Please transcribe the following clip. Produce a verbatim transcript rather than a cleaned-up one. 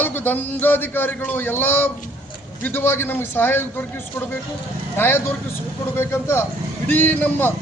ತಾಲೂಕು ದಂಡಾಧಿಕಾರಿಗಳು ಎಲ್ಲ ವಿಧವಾಗಿ ನಮಗೆ ಸಹಾಯ ದೊರಕಿಸ್ಕೊಡ್ಬೇಕು, ನ್ಯಾಯ ದೊರಕಿಸ್ಕೊಡ್ಬೇಕಂತ ಇಡೀ ನಮ್ಮ.